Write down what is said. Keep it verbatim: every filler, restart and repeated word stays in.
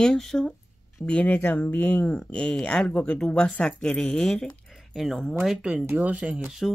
Viene también eh, algo que tú vas a creer en los muertos, en Dios, en Jesús.